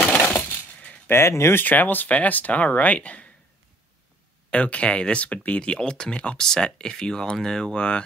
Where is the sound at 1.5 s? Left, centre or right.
Left.